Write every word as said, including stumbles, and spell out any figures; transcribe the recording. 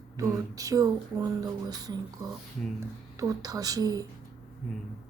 또 음. 튀어 오른다고 했으니까 음, 또 다시 음.